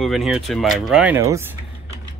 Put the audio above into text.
Moving here to my rhinos.